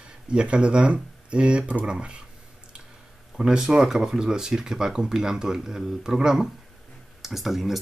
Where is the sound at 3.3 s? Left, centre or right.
Centre.